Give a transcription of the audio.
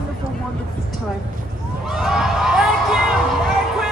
Wonderful, wonderful time. Thank you. Merry Christmas.